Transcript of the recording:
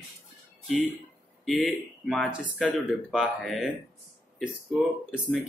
कि ये माचिस का जो डिब्बा है इसको इसमें।